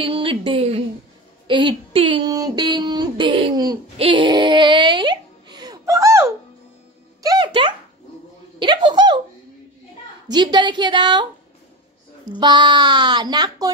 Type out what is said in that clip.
Ding, এই টিং টিং ডিং। এই পুকু, কে এটা? এটা পুকু। জিভটা দেখিয়ে দাও। বা নাক।